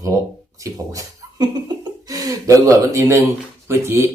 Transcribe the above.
6 16 เดี๋ยวงวดวันที่ 1 พฤศจิ